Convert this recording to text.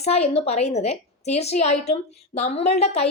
എന്ന് പറയുന്നത് തീർച്ചയായിട്ടും നമ്മളുടെ.